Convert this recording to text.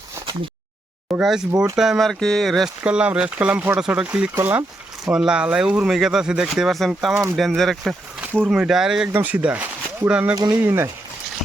তো গাইস, বহুত টাইম আর কি রেস্ট করলাম, ফটো সটো ক্লিক করলাম। ও লাহ লাহ উর্মি গেতাছে, দেখতে পাচ্ছেন, তামাম ডেঞ্জার একটা উর্মি, ডাইরেক্ট একদম সিধা, উড়ানোর কোনো ই নাই।